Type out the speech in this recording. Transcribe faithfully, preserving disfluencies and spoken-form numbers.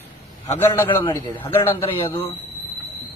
ಹಗರಣಗಳು ನಡೀತಿದೆ. ಹಗರಣ ಅಂದ್ರೆ ಯಾವುದು?